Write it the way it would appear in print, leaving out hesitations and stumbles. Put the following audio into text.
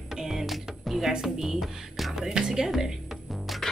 And you guys can be confident together.